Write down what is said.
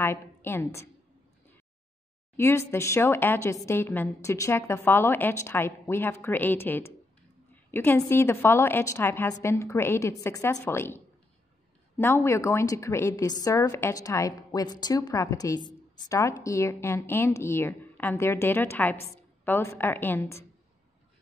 Type int. Use the show edges statement to check the follow edge type we have created. You can see the follow edge type has been created successfully. Now we are going to create the serve edge type with two properties, start year and end year, and their data types, both are int.